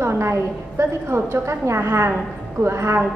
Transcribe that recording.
Lò này rất thích hợp cho các nhà hàng, cửa hàng.